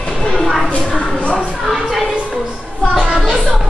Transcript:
Bună, Marte, tuturor, spune ce ai de spus. V-am adus o